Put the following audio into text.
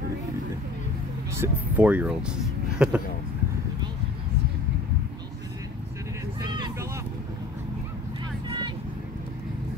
4-year-olds.